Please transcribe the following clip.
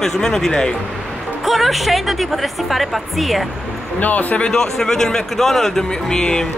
Peso meno di lei. Conoscendoti potresti fare pazzie. No, se vedo il McDonald's mi.